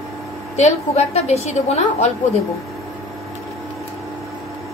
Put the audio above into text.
তেল খুব একটা বেশি দেবো না, অল্প দেবো।